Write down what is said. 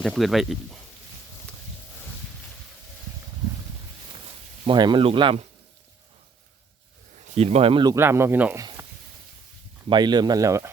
จะพืชไว้อีก บ่ให้มันลุกลาม ขีดบ่ให้มันลุกลามเนาะพี่น้อง ใบเริ่มนั่นแล้ว